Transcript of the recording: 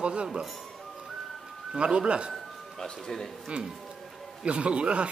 Berapa? 11.30. Masuk sini. Yang 12.